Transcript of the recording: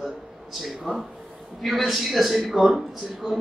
Silicone. If you will see the silicone.